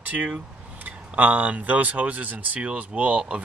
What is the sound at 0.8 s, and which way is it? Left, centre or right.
Speech, right.